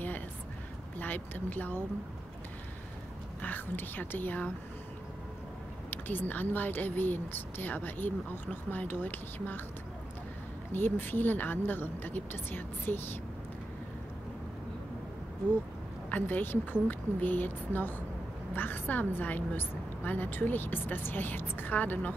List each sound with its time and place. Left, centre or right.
0.9 s speech: left
3.4 s speech: left
5.9 s speech: left
10.7 s speech: left
16.1 s a woman's voice: left